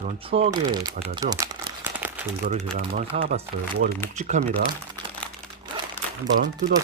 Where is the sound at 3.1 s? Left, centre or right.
Right.